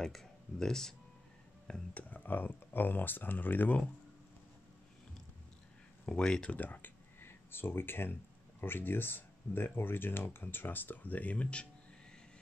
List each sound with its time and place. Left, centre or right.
0.0 s speech: centre
2.0 s speech: left
6.0 s speech: centre